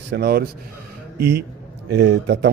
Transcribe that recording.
Senadores y tratamos.